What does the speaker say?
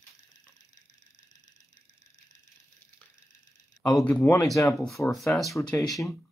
I will give one example for a fast rotation.